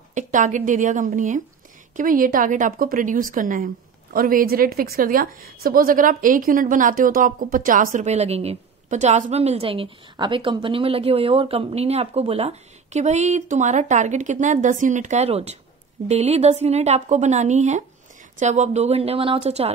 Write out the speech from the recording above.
एक टारगेट दे दिया कंपनी ने कि भाई ये टारगेट आपको प्रोड्यूस करना है और wage rate fix कर दिया। सपोज अगर आप एक यूनिट बनाते हो तो आपको 50 रुपए लगेंगे, 50 रुपए मिल जाएंगे। आप एक कंपनी में लगे हुए हो और कंपनी ने आपको बोला कि भाई तुम्हारा टारगेट कितना है, 10 यूनिट का है रोज, डेली 10 यूनिट आपको बनानी है, चाहे वो आप 2 घंटे बनाओ चाहे 4।